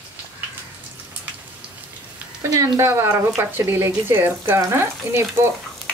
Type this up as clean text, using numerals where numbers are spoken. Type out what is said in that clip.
അപ്പം ഞാൻ എന്താ വറവ് പച്ചടിയിലേക്ക് ചേർക്കുകയാണ്. ഇനിയിപ്പോൾ